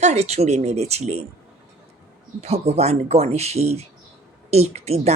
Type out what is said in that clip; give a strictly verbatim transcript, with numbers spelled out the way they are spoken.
ছুঁড়ে মেরেছিলেন। ভগবান গণেশের একটি।